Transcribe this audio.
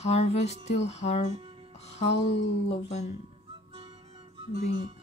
Harvest till Halloween.